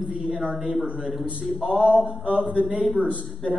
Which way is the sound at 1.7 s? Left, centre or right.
Right.